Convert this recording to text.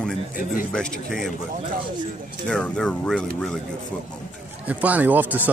And do the best you can, but they're a really, really good football team. And finally, off the